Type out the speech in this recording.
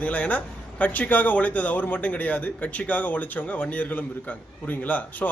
ஏன்னா கட்சிக்காக உழைத்தது அவர் மட்டும் கிடையாது, கட்சிக்காக உழைச்சவங்க வன்னியர்களும் இருக்காங்க. புரியுங்களா? ஸோ